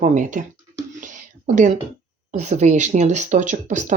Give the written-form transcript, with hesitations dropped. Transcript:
Помити. Один з вишні листочок поставлю.